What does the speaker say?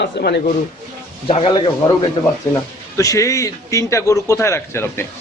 আছে, মানে গরু জায়গা লেগে ঘরে উঠাইতে পারছি না। তো সেই তিনটা গরু কোথায় রাখছেন আপনি?